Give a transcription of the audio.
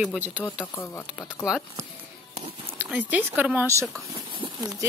И будет вот такой вот подклад. Здесь кармашек, здесь.